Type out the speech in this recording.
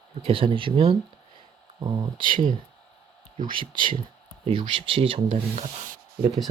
계산해주면 7, 67, 67이 정답인가 봐. 이렇게 해서.